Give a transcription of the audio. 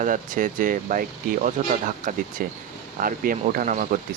যাচ্ছে যে বাইকটি অযথা ধাক্কা দিচ্ছে, আরপিএম ওঠানামা করতেছে।